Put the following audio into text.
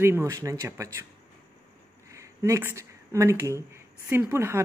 Motion అని చెప్పచ్చు. Next మనకి సింపుల్.